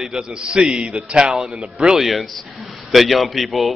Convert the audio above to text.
Doesn't see the talent and the brilliance that young people.